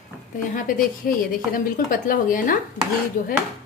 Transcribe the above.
तो यहाँ पे देखिए, ये देखिए एकदम बिल्कुल पतला हो गया है ना घी जो है।